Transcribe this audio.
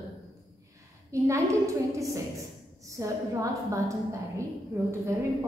In 1926, Sir Ralph Barton Perry wrote a very